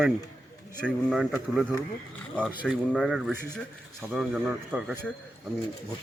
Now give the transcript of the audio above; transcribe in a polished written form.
সেই উন্নয়নটা তুলে ধরবো, আর সেই উন্নয়নের বেসিসে সাধারণ জনতার কাছে আমি ভোট।